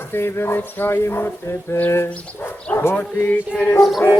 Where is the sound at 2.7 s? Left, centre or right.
Left.